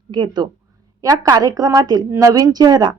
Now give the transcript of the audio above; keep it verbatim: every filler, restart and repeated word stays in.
घेतो. या कार्यक्रमातील नवीन चेहरा.